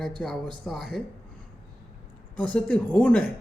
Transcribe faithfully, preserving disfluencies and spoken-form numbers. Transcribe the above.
अवस्था आहे. तसं ते होऊ नये.